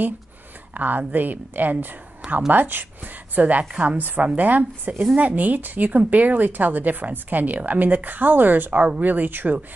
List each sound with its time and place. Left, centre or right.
0.7 s speech: right
3.3 s a woman's voice: right